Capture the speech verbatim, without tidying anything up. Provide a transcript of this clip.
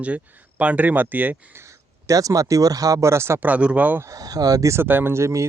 म्हणजे पांढरी माती आहे, त्याच मातीवर हा बराचसा प्रादुर्भाव दिसत आहे. म्हणजे मी.